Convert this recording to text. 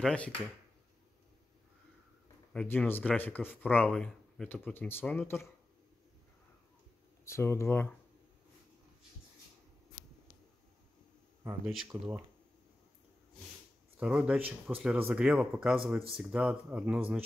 Графики. Один из графиков правый — это потенциометр CO2. А, датчику 2. Второй датчик после разогрева показывает всегда одно значение.